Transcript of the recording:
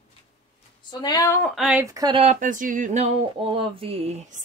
So now I've cut up, as you know, all of the